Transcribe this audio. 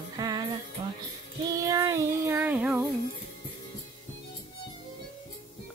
Had a farm, E-I-E-I-O.